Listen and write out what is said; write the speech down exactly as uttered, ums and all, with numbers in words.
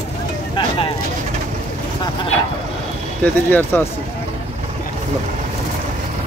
त्यति बिहार छ अस्सी। ल।